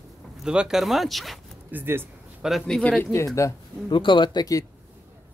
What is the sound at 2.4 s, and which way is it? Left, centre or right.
Speech, centre.